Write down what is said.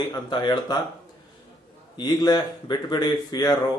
ಅಂತ ಹೇಳ್ತಾ, ಈಗಲೇ ಬಿಟ್ಬಿಡಿ ಫಿಯರು.